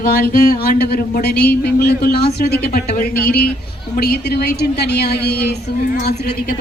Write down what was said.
வாழ்க. ஆண்டவர் உம்முடனே, பெண்களுக்குள் ஆசீர்வதிக்கப்பட்டவள் நீரே. உம்முடைய திருவயிற்றின் கனியாகிய இயேசுவும் ஆசீர்வதிக்கப்பட்டவர்.